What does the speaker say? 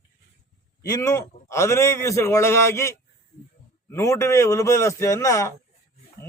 ಇನ್ನು 15 ದಿವಸಗಳ ಒಳಗಾಗಿ ನೂಟುವೆ ಉಲುಬ ರಸ್ತೆಯನ್ನು.